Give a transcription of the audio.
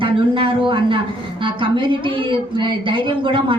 తనున్నారు అన్న కమ్యూనిటీ ధైర్యం కూడా.